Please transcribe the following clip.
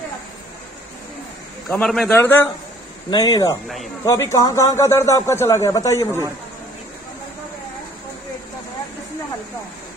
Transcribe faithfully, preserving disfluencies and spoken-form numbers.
कमर में दर्द नहीं रहा। नहीं। तो अभी कहाँ कहाँ का दर्द आपका चला गया, बताइए मुझे।